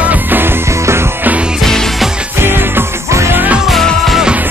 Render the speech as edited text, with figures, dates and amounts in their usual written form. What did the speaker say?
不要我。